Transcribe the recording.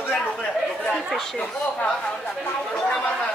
See fishes.